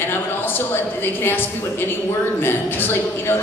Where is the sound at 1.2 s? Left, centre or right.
Left.